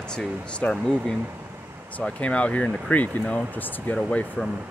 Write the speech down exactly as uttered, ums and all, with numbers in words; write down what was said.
To start moving. So I came out here in the creek, you know, just to get away from